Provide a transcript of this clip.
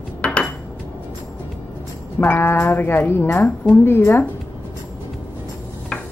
Margarina fundida.